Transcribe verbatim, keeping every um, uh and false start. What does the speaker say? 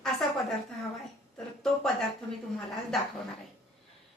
असा पदार्थ हवा आहे, तर तो पदार्थ मी तुम्हाला आज दाखवणार आहे.